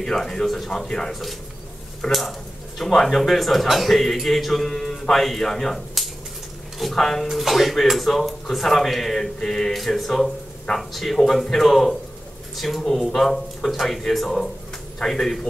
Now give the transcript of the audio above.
얘기를 안 해줘서 정확히는 알 수 없습니다. 그러나 중국안전부에서 저한테 얘기해 준 바에 의하면 북한 보위부에서 그 사람에 대해서 납치 혹은 테러 징후가 포착이 돼서 자기들이.